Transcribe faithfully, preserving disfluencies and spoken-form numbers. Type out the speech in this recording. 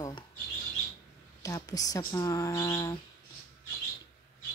Tapos sa mga